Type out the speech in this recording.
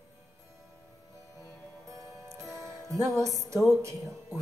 На востоке.